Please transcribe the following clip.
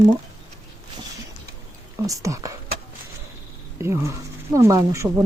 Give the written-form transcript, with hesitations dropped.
Ось так. Його нормально, щоб воно.